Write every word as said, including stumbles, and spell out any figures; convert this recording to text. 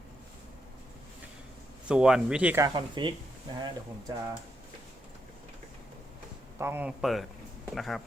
ส่วนวิธีการ config นะฮะ เดี๋ยวผมจะ ต้องเปิดนะครับ